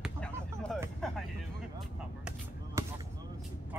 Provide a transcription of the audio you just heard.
I am.